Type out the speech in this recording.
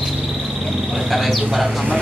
Oleh karena itu, pada kesempatan